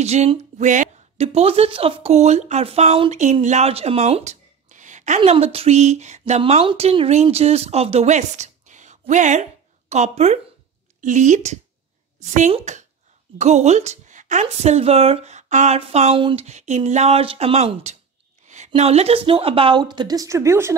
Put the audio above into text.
Region where deposits of coal are found in large amount. And number three, the mountain ranges of the West, where copper, lead, zinc, gold and silver are found in large amount. Now let us know about the distribution.